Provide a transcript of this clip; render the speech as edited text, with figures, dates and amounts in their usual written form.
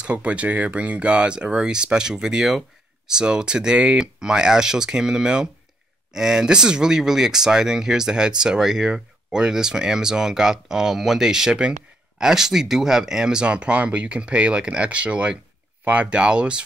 Cokeboy J here, bringing you guys a very special video. So today, my Astros came in the mail, and this is really, really exciting. Here's the headset right here. Ordered this from Amazon, got 1 day shipping. I actually do have Amazon Prime, but you can pay like an extra like $5.